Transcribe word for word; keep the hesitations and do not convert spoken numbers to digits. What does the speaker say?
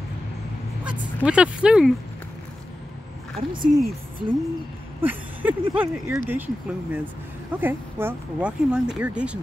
What's, What's a flume? I don't see any flume. I don't know what an irrigation flume is. Okay, well, we're walking along the irrigation.